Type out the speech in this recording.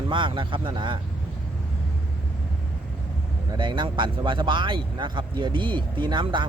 มากนะครับนั่นนะ น้าแดงนั่งปั่นสบายๆนะครับเหยื่อดีตีน้ำดัง